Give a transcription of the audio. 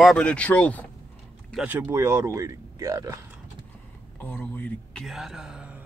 Barber the Truth. Got your boy all the way together. All the way together.